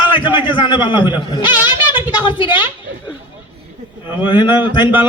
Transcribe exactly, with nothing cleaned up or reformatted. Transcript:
বালাইছে মাইছে জানে বালা হইরা। এই, আমি আবার কিটা করছি রে? তাইন বালা।